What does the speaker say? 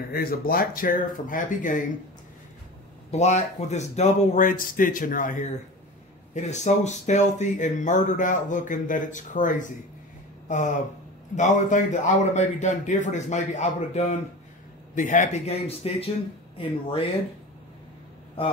Here's a black chair from Happy Game. Black with this double red stitching right here. It is so stealthy and murdered out looking that it's crazy. The only thing that I would have maybe done different is maybe I would have done the Happy Game stitching in red.